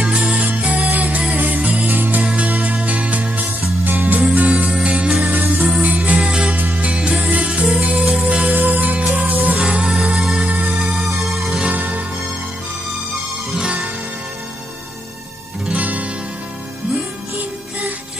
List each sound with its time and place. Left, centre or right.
0.0 s music: right
4.6 s music: right
10.1 s music: centre
10.4 s ringtone: right
11.2 s music: centre
11.7 s music: right
13.6 s music: centre
15.7 s music: right